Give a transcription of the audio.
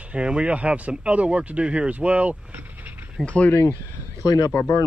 And we have some other work to do here as well, including clean up our burn